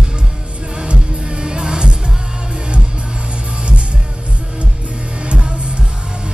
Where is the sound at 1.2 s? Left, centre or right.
Right.